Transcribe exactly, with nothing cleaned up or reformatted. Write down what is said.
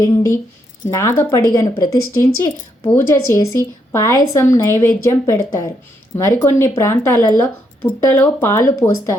వెండి నాగపడిగను ప్రతిష్ఠించి పూజ చేసి పాయసం నైవేద్యం పెడతారు. మరికొన్ని ప్రాంతాలలో పుట్టలో పాలు పోస్తారు.